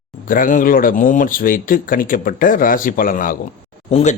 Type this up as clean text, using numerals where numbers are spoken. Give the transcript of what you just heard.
கிரகங்களோட moments வைத்து கணிக்கப்பட்ட ராசி பலனாகும். உங்கள்